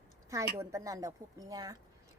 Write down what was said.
ถ่ายโดนปานนันดอกผู้งา